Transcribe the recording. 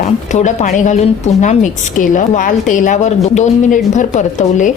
थोडं पाणी घालून पुन्हा मिक्स केलं. वाल तेलावर 2 मिनिटभर परतवले.